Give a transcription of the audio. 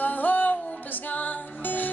Hope is gone.